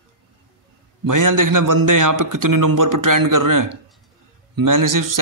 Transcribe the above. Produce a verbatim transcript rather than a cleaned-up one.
भाई यहाँ देखना बंदे यहाँ पे कितने नंबर पर ट्रेंड कर रहे हैं। मैंने सिर्फ।